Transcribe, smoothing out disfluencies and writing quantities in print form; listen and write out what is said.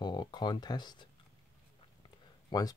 For contest. Once.